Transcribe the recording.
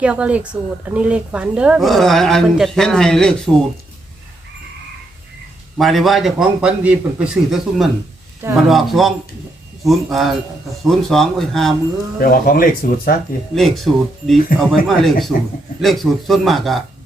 กี่ยวกับเลขสูตร อันนี้เลขฝันเด้อ เอออัน พิ่จะ เขียนให้เลขสูตรหมายถึงว่าเจ้าของฝันดีเพิ่นไปซื้อแต่ซุมนั้น จ้ะ มันออก20 02โอ้ยหามือ ไปออกของเลขสูตรซะที เลขสูตรดีเอาไปมาเลขสูตร เลขสูตรส่วนมากอะ